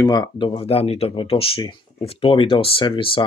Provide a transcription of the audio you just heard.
Svima dobar dan i dobrodošli u втори дел servisa.